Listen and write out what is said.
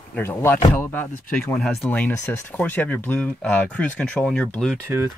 There's a lot to tell about. This particular one has the lane assist. Of course, you have your blue cruise control and your Bluetooth.